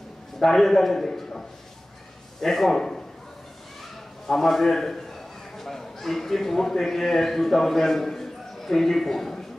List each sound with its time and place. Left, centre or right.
0.4 s a man's voice: centre
2.4 s a man's voice: centre
4.3 s a man's voice: centre